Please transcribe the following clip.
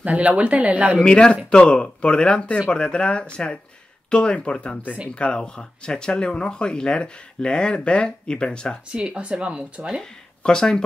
Darle la vuelta y leerla. Mirar todo, por delante, por detrás, o sea, todo es importante en cada hoja. O sea, echarle un ojo y leer, leer, ver y pensar. Sí, observar mucho, ¿vale? Cosas.